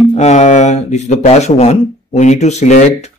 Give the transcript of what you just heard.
This is the part 1. We need to select.